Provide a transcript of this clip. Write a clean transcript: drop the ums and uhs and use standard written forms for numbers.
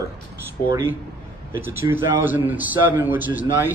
Sporty. It's a 2007, which is nice.